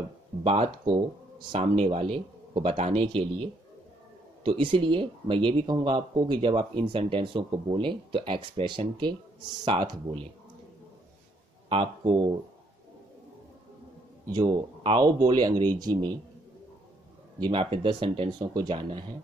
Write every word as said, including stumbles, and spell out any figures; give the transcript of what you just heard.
बात को सामने वाले को बताने के लिए। तो इसलिए मैं ये भी कहूँगा आपको कि जब आप इन सेंटेंसों को बोलें तो एक्सप्रेशन के साथ बोलें। आपको जो आओ बोले अंग्रेजी में, जिनमें आपने दस सेंटेंसों को जाना है।